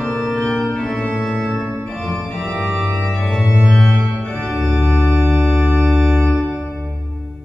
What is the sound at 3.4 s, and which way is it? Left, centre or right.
Organ, centre.